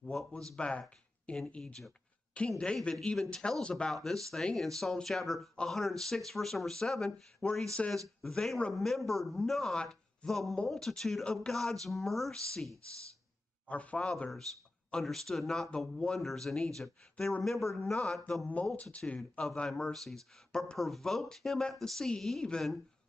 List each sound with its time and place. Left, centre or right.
0.0 s speech: centre
1.6 s speech: centre
8.7 s speech: centre
13.7 s speech: left
14.9 s speech: centre
18.5 s speech: left